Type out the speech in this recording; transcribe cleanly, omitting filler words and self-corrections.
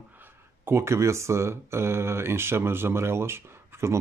com a cabeça em chamas amarelas, porque eles não